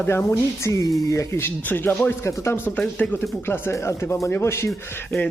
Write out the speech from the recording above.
Amunicji, jakieś coś dla wojska, to tam są tego typu klasy antywłamaniowości.